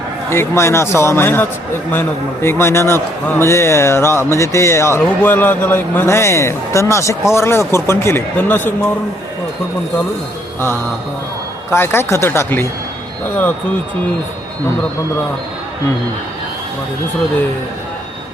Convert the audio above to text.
एक महिना, सव्वा महिना? महिनाच, एक महिनाच मला. एक महिन्यानं म्हणजे ते त्याला उगवायला त्याला एक महिना. नाही, तणनाशक फवारलं का खुरपण केले? तणनाशक मारून खुरपण चालू आहे ना. हां हां काय काय खतं टाकली? काय करा, 24 24, 15 15. हम्म, हम्म. मग ते दुसरं ते.